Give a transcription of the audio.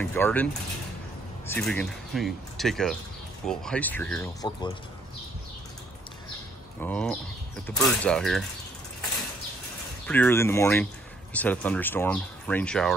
Garden. See if we can take a little heister here, a little forklift. Oh, got the birds out here. Pretty early in the morning. Just had a thunderstorm, rain shower.